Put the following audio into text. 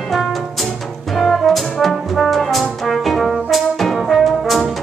(no speech)